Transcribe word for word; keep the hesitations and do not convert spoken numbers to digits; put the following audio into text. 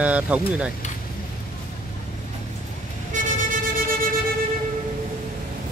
thống như này.